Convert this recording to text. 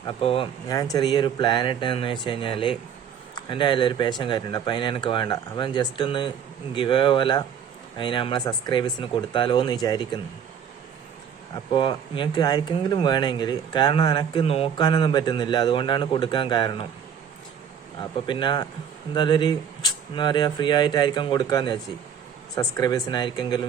അപ്പോൾ ഞാൻ ചെറിയൊരു പ്ലാൻ ഇട്ടതെന്ന് വെച്ച് കഴിഞ്ഞാൽ, എന്റെ കയ്യിലൊരു പേഷൻ കാറ്റുണ്ട്. അപ്പോൾ അതിനെ എനിക്ക് വേണ്ട. അപ്പം ജസ്റ്റ് ഒന്ന് ഗിവ് പോലെ അതിനെ നമ്മളെ സബ്സ്ക്രൈബേഴ്സിന് കൊടുത്താലോ എന്ന് വിചാരിക്കുന്നു. അപ്പോൾ നിങ്ങൾക്ക് ആർക്കെങ്കിലും വേണമെങ്കിൽ, കാരണം എനിക്ക് നോക്കാനൊന്നും പറ്റുന്നില്ല, അതുകൊണ്ടാണ് കൊടുക്കാൻ കാരണം. അപ്പോൾ പിന്നെ എന്തായാലും ഒരു എന്താ പറയുക, ഫ്രീ ആയിട്ടായിരിക്കാം കൊടുക്കാമെന്ന് വെച്ച് സബ്സ്ക്രൈബേഴ്സിനായിരിക്കെങ്കിലും.